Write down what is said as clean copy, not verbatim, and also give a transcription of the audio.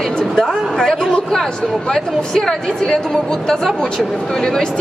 Этим? Да, конечно. Я думаю, каждому. Поэтому все родители, я думаю, будут озабочены в той или иной степени.